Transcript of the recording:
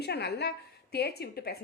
நல்லா தேய்ச்சி விட்டு.